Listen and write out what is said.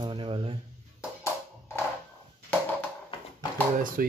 होने वाला है। तो गाइस तो।